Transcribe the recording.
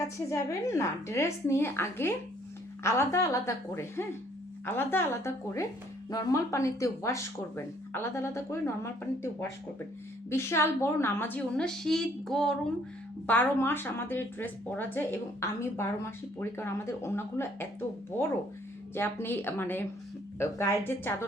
কাছে যাবেন না, ড্রেস নিয়ে আগে আলাদা আলাদা করে, হ্যাঁ, আলাদা আলাদা করে নর্মাল পানিতে ওয়াশ করবেন, আলাদা আলাদা করে নর্মাল পানিতে ওয়াশ করবেন। বিশাল বড় নামাজি ওড়না, শীত গরম 12 মাস আমাদের ড্রেস পরা যায় এবং আমি 12 মাসই পরি, কারণ আমাদের ওড়নাগুলো এত বড় যে আপনি মানে গায়ের যে চাদর।